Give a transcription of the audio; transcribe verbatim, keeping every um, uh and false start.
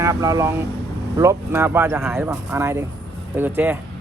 นะครับเราลองลบนะครับว่าจะหายหรือเปล่าอานายดึงดึงเจ